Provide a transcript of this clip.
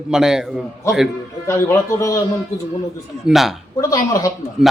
মানে হবে, গাড়ি ভাড়া তো ওটা এমন কোনো কিছু না। না, ওটা তো আমার হাত না। না।